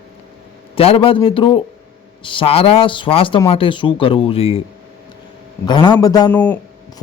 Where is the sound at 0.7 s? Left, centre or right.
Left.